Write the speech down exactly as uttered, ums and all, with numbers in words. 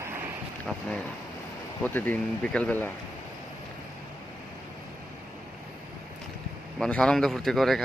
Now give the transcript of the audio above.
আপনি প্রতিদিন বিকেলবেলা মানুষ আনন্দ ফুর্তি করে।